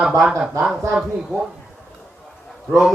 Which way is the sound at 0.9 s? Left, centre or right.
Centre.